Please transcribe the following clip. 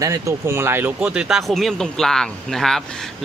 ได้ในตัวพวงมาลัยโลโก้โตโยต้าโครเมียมตรงกลางนะครับ